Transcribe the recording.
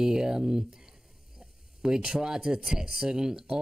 We try to text them.